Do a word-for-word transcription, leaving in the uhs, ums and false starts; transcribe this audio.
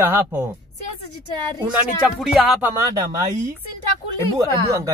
Hapo. Siwezi jitayarisha. Unanichafulia hapa, madam, ai. Si nitakulipa. Ebu ebu angalia.